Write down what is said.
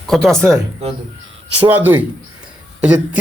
কত আছে? 2.25। এই যে।